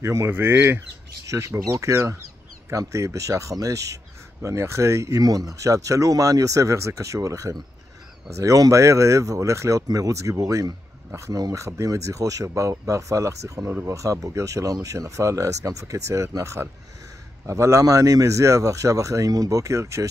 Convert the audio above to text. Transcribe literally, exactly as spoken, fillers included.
יום רביעי, שש בבוקר, קמתי בשעה חמש ואני אחרי אימון. עכשיו תשאלו מה אני עושה ואיך זה קשור אליכם. אז היום בערב הולך להיות מרוץ גיבורים. אנחנו מכבדים את זכרו של בר, בר פלח, זיכרונו לברכה, בוגר שלנו שנפל, היה סגן מפקד סיירת נחל. אבל למה אני מזיע ועכשיו אחרי אימון בוקר כשיש